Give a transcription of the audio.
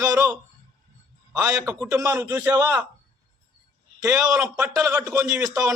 గారు ఆ యొక్క కుటుంబాన్ని చూసావా? కేవలం పట్టలు కట్టుకొని జీవిస్తా.